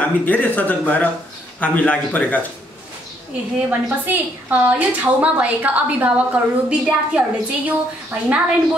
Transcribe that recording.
हामी धेरै सजग भएर हामी लागि परेका छौँ। ए भनेपछि यो ठाउँमा भएका अभिभावकहरू, विद्यार्थीहरूले चाहिँ यो हिमालयन।